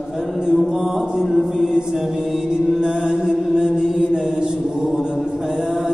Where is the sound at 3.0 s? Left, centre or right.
Centre.